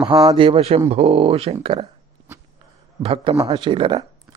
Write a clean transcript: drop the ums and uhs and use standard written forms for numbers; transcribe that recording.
Mahadeva Shambho Shankara. Bhakta మహాశీలర,